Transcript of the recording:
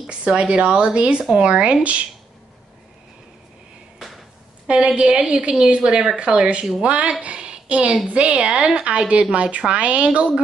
So I did all of these orange. And again, you can use whatever colors you want. And then I did my triangle.